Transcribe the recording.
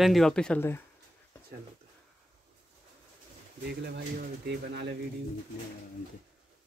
वापस चलते हैं। चलो तो देख ले भाई और देख बना ले वीडियो। आराम से।